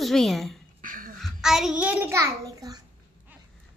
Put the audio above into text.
भी हैं। और ये निकालने का।